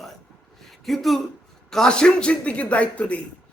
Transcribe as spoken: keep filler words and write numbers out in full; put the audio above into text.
কিন্তু কাসেম সিদ্দিকীর দায়িত্ব নেই।